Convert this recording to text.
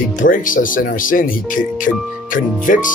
He breaks us in our sin. He convicts